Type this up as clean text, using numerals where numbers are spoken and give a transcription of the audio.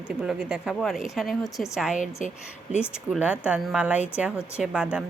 ব্লগে দেখাবো। আর এখানে হচ্ছে চায়ের যে লিস্টগুলা, তার মালাই চা হচ্ছে বাদাম।